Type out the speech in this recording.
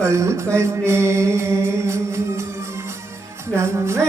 ಕಲ್ಪನೆ ನನ್ನ.